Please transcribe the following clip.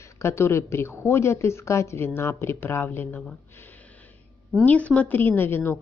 которые приходят искать вина приправленного. Не смотри на вино,